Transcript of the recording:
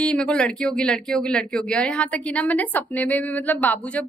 मेरे को लड़की होगी, लड़की होगी, लड़की होगी। और यहाँ तक कि ना मैंने सपने में भी, मतलब बाबू जब